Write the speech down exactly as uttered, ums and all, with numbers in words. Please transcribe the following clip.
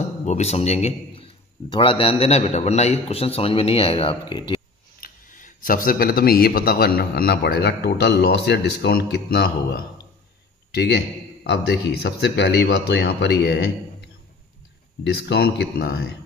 वो भी समझेंगे। थोड़ा ध्यान देना बेटा, वरना ये क्वेश्चन समझ में नहीं आएगा आपके, ठीक। सबसे पहले तो हमें ये पता करना पड़ेगा टोटल लॉस या डिस्काउंट कितना होगा, ठीक है। अब देखिए सबसे पहली बात तो यहाँ पर यह है डिस्काउंट कितना है।